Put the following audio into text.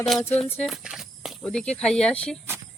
দাওয়া চলছে, ওদিকে খাইয়ে আসি।